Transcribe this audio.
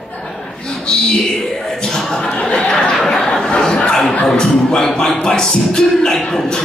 Yeah. I want to ride my bicycle. I want to.